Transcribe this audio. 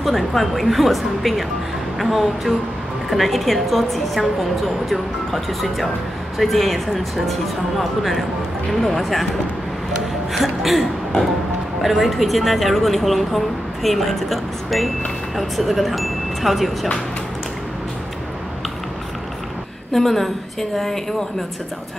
不能怪我，因为我生病了，然后就可能一天做几项工作，我就跑去睡觉了。所以今天也是很迟起床，哇，不能了，你们等我一下。By the way，推荐大家，如果你喉咙痛，可以买这个 spray，还有吃这个糖，超级有效。那么呢，现在因为我还没有吃早餐。